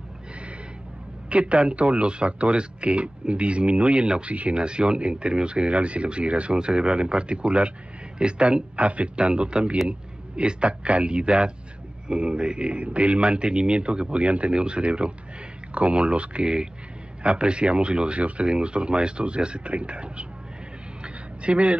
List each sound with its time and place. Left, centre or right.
1.3 s speech: right
4.6 s speech: right
8.8 s a man's voice: right
12.8 s speech: right
14.2 s speech: right
14.5 s speech: right
21.0 s a sound: right